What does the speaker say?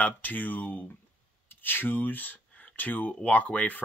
Up to choose to walk away